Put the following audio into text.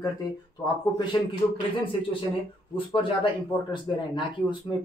करते हैं। तो आपको पेशेंट की जो प्रेजेंट सिचुएशन है उस पर ज़्यादा इंपॉर्टेंस देना है, ना कि उसमें।